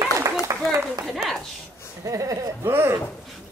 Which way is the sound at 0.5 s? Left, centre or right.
Right.